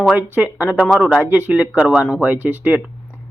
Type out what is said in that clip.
હોય છે અને તમારું રાજ્ય સિલેક્ટ કરવાનું હોય છે, સ્ટેટ.